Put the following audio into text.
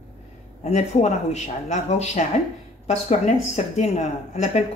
أنا ال four راهو يشعل، راهو شاعل، parce que علاه السردين على بالكم.